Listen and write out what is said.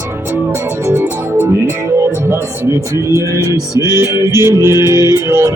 Beni yor hasretinle, sevgimle yor.